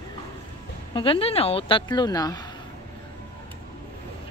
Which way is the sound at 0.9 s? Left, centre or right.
Centre.